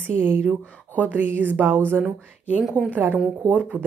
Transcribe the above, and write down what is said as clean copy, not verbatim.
Sieiro Rodrigues Balzano e encontraram o corpo.